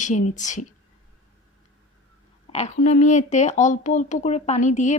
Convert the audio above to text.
মিশিয়ে নিচ্ছি। এখন আমি এতে অল্প অল্প করে পানি দিয়ে